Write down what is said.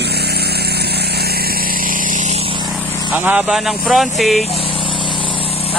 Ang haba ng frontage,